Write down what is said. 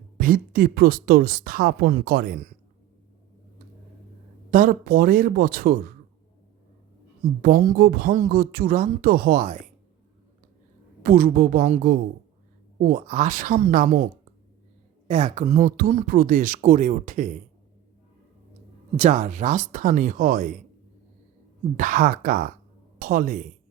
ভিত্তিপ্রস্তর স্থাপন করেন। তার পরের বছর বঙ্গভঙ্গ চূড়ান্ত হওয়ায় পূর্ববঙ্গ ও আসাম নামক এক নতুন প্রদেশ গড়ে ওঠে, যার রাজধানী হয় ঢাকা। ফলে।